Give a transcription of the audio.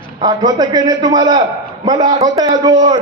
आठवतं की नाही तुम्हाला? मला आठवत आहे अजून.